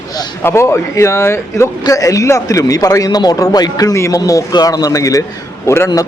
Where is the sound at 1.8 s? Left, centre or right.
Left.